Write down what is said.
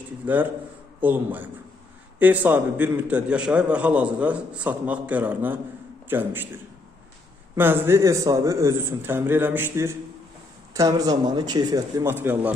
Dəyişikliklər olunmayıb. Ev sahibi bir müddət yaşayıb və hal-hazırda satmaq qərarına gəlmişdir. Mənzili ev sahibi özü üçün təmir eləmişdir. Təmir zamanı keyfiyyətli materiallar.